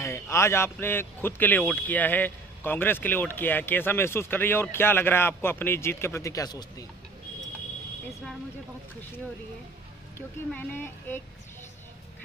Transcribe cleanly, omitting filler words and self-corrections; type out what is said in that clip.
है। आज आपने खुद के लिए वोट किया है, कांग्रेस के लिए वोट किया है, कैसा महसूस कर रही है और क्या लग रहा है आपको अपनी जीत के प्रति, क्या सोचती हैं? इस बार मुझे बहुत खुशी हो रही है क्योंकि मैंने एक।